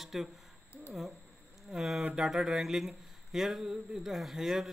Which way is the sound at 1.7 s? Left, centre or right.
Centre.